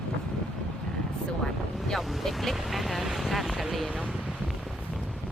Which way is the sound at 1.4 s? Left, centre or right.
Centre.